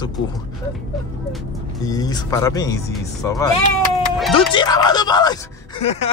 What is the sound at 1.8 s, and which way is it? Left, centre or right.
Speech, centre.